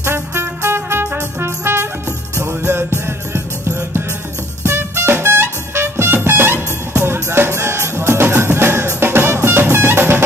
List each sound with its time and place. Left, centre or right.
0.0 s music: right